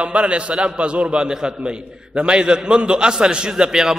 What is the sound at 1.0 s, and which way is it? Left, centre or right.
A man's voice, right.